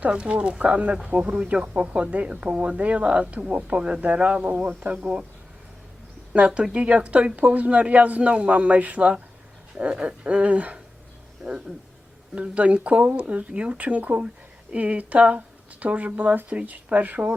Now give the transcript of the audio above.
Так во руками по грудях поводила, а того повидирало, отако. А тоді, як той повзнар, я знов мама йшла з донькою, з дівчинкою, і та теж була з 31-го.